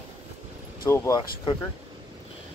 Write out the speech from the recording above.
Toolbox cooker.